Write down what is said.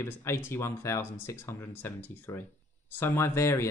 Give us 81,673. So my variance.